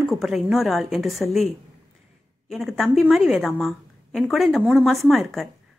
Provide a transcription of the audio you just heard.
கூப்பிடுற இன்னொரு ஆள் என்று சொல்லி, எனக்கு தம்பி மாதிரி வேதாம்மா, என் கூட இந்த 3 மாசமா இருக்கார்.